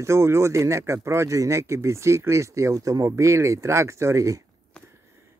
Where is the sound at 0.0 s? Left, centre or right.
Right.